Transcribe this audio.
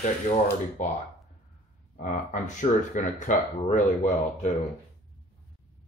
That you already bought. I'm sure it's going to cut really well too.